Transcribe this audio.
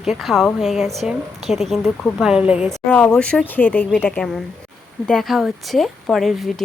খাওয়া হয়ে গেছে, খেতে কিন্তু খুব ভালো লেগেছে। তোমরা অবশ্যই খেয়ে দেখবে এটা কেমন। দেখা হচ্ছে পরের ভিডিও।